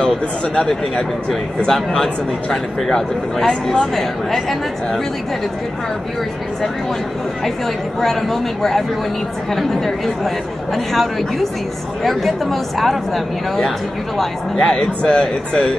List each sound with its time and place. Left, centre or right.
0.6 s speech: centre
8.0 s speech: centre